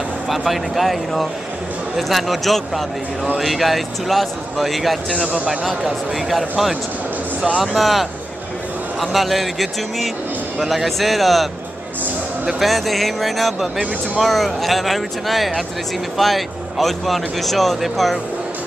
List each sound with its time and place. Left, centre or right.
0.3 s speech: centre
6.1 s speech: centre
7.6 s speech: centre
12.5 s speech: centre